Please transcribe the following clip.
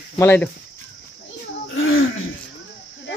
मलाई देऊ।